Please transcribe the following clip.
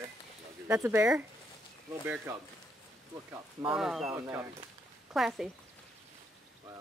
That's a bear? Little bear cub. Little cub. Mama's down there. Classy.